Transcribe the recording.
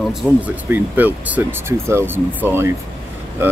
As long as it's been built since 2005.